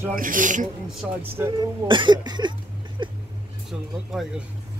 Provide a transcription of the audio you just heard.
Trying to do the fucking side step walk there. So it looked like it.